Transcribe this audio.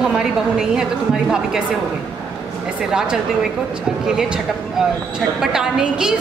हमारी बहू नहीं है तो तुम्हारी भाभी कैसे हो गई? ऐसे राह चलते हुए को के लिए छटपटाने की।